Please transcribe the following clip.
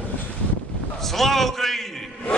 Слава Україні!